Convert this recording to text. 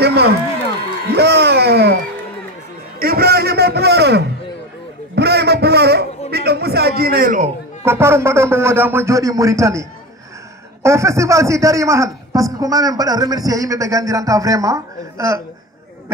Yo Ibrahima Bouaro, Ibrahima Bouaro, ɓiɗɗo Moussa Djinayel o ko paru mbaɗo mbo wooda mo jooɗi Mauritanie. O festival si darima han, parce que ko mamen mbaɗa remercier yimɓe ɓe gandiranta vraiment.